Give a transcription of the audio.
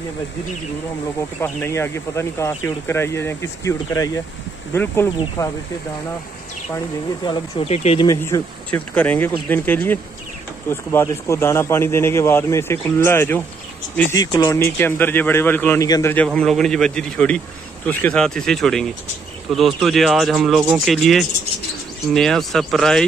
ये बजरी जरूर हम लोगों के पास नहीं आ गई, पता नहीं कहाँ से उड़ कर आई है या किसकी उड़ कर आई है। बिल्कुल भूखा, अब इसे दाना पानी देंगे, इसे अलग छोटे केज में ही शिफ्ट करेंगे कुछ दिन के लिए। तो उसके बाद इसको दाना पानी देने के बाद में इसे खुला है जो इसी कॉलोनी के अंदर, ये बड़े वाली कॉलोनी के अंदर जब हम लोगों ने ये बजरी छोड़ी तो उसके साथ इसे छोड़ेंगे। तो दोस्तों ये आज हम लोगों के लिए नया सरप्राइज।